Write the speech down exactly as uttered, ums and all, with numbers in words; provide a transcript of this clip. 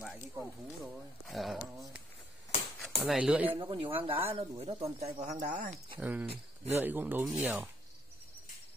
Lại cái con thú rồi. Ờ. Con này lưỡi em nó có nhiều hang đá, nó đuổi nó toàn chạy vào hang đá. Ừ, lưỡi cũng đốm nhiều.